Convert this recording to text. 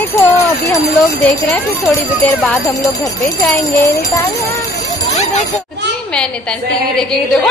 देखो अभी हम लोग देख रहे हैं, फिर थोड़ी देर बाद हम लोग घर पे जाएंगे। नितान्या ये देखो, मैं नितान्या टीवी देखेंगे। देखो।